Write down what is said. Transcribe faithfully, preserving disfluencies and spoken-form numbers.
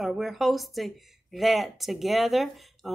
We're hosting that together.